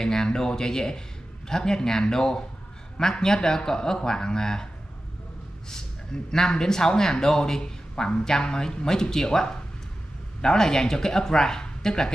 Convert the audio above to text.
Ngàn đô cho dễ, thấp nhất ngàn đô, mắc nhất đó cỡ khoảng 5 đến 6 ngàn đô đi, khoảng trăm mấy chục triệu á. Đó là dành cho cái upright, tức là.